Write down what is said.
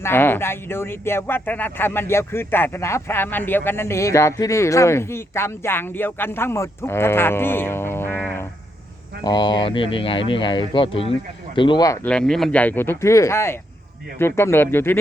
นาบรูไนอินโดนีเซียวัฒนธรรมอันเดียวคือศาสนาพราหมณ์อันเดียวกันนั่นเอง จากที่นี่เลย ทำพิธีกรรมอย่างเดียวกันทั้งหมดทุกสถานที่ อ๋อนี่ไงนี่ไง ก็ถึงรู้ว่าแหล่งนี้มันใหญ่กว่าทุกที่ ใช่ จุดกำเนิดอยู่ที่